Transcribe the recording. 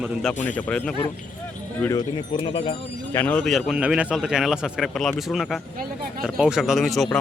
मधून दाखवण्याचा प्रयत्न करू. व्हिडिओ तुम्ही पूर्ण बघा. चॅनलवर जर कोण नवीन असाल तर चॅनलला सबस्क्राईब करायला विसरू नका. तर पाहू शकता तुम्ही चोपडा.